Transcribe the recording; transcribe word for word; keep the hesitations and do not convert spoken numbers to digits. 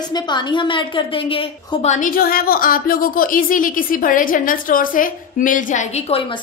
इसमें पानी हम ऐड कर देंगे। खुबानी जो है वो आप लोगों को इजीली किसी बड़े जनरल स्टोर से मिल जाएगी, कोई मसला।